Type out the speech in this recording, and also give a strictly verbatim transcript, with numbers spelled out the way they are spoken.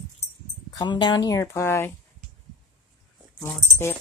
Come down here, Pie. We'll stay up.